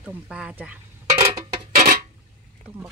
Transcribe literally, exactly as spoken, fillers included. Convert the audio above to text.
ต้มปลาจ้ะ ต้มบัก